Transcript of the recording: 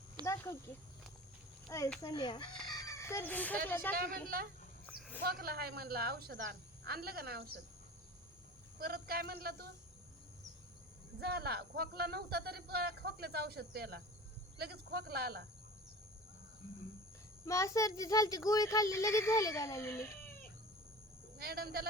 दाखव की. अय सोनिया, सर्दी खोकला त्या दिवशी काय दाखव की. म्हणला? खोकला हाय म्हणला, औषध आण. आणलं का नाही औषध? परत काय म्हणला तू? झाला खोकला नव्हता तरी खोकल्याचं औषध प्याला, लगेच खोकला आला. मला सर्दी झाली, गोळी खाल्ली, लगेच झाले का नाही मी नीट? मॅडम त्याला.